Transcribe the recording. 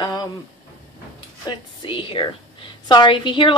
Let's see here. Sorry if you hear